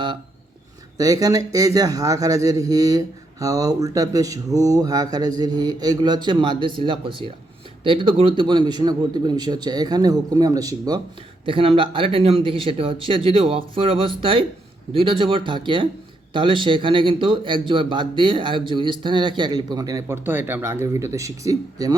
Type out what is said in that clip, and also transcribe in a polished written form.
তো এখানে এই যে হা খারাজের হি, হাওয়া উল্টা পেশ হু, হা খারাজের হি, এইগুলো হচ্ছে মাদ্দে সিলা কসিরা। তো এটা তো গুরুত্বপূর্ণ বিষয় না, গুরুত্বপূর্ণ বিষয় হচ্ছে এখানে হুকুমে আমরা শিখব। তো এখানে আমরা আরেকটা নিয়ম দেখি, সেটা হচ্ছে যদি ওয়াকফের অবস্থায় দুইটা জবর থাকে তাহলে সেখানে কিন্তু এক জবর বাদ দিয়ে আরেক জবর স্থানে রাখি এক লিপ টেনে পড়তে হয়। এটা আমরা আগের ভিডিওতে শিখছি। যেমন।